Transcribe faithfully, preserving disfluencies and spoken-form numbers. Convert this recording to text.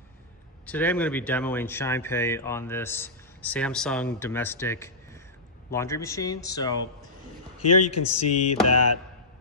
Today I'm gonna be demoing ShinePay on this Samsung domestic laundry machine. So here you can see that